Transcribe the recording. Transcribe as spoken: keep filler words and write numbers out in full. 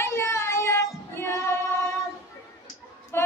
Yahya.